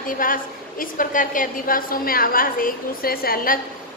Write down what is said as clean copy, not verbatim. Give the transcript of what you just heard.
अधिवास, इस प्रकार के अधिवासों में आवास एक दूसरे से अलग।